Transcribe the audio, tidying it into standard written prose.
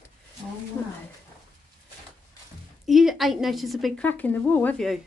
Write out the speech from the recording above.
Oh, wow. You ain't noticed a big crack in the wall, have you?